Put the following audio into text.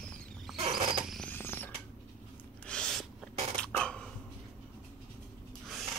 (no speech)